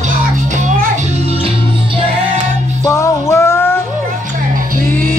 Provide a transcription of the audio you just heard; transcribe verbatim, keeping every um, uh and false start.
Forward.